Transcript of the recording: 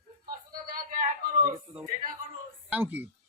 নাম কি?